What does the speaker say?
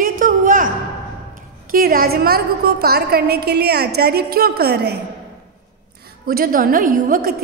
तो हुआ कि राजमार्ग को पार करने के लिए आचार्य क्यों कह रहे हैं। वो जो दोनों युवक।